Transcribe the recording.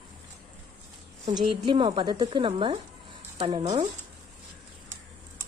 கொஞ்சம் இட்லி மாவு பதத்துக்கு நம்ம பண்ணணும்.